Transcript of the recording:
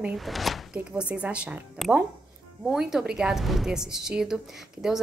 O que que vocês acharam, tá bom? Muito obrigado por ter assistido. Que Deus